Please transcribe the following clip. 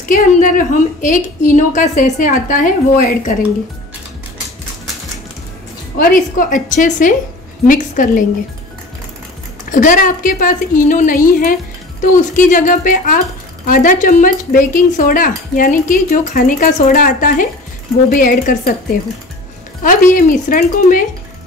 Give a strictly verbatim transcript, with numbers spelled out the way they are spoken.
इसके अंदर हम एक इनो का सैसे आता है वो ऐड करेंगे और इसको अच्छे से मिक्स कर लेंगे। अगर आपके पास इनो नहीं है तो उसकी जगह पे आप आधा चम्मच बेकिंग सोडा यानी कि जो खाने का सोडा आता है वो भी ऐड कर सकते हो। अब ये मिश्रण को मैं